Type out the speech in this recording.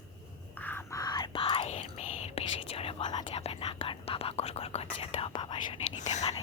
আমার ভাইয়ের মেয়ের বেশি জোরে বলা যাবে না, কারণ বাবা কুরকুর করছে, তো বাবা শুনে নিতে পারে।